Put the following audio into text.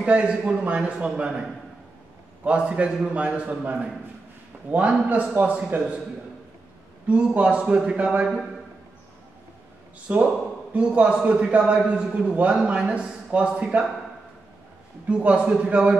Theta is equal to minus 1 by 9. Cos theta is equal to minus 1 by 9. 1 plus cos theta use किया, 2 cos square theta by 2. So 2 cos square theta by 2 is equal to 1 minus cos theta. 2 cos square theta by